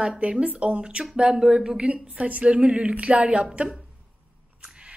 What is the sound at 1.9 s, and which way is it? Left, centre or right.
A woman's voice, right.